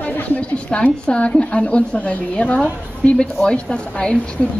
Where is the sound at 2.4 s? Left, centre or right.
Left.